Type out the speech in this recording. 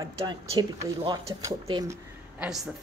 I don't typically like to put them as the